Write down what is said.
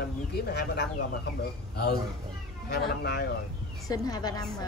Dự kiến là 2-3 năm rồi mà không được. Ừ. 2-3 năm nay rồi. Xin 2-3 năm mà.